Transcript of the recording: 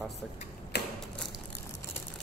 Plastic.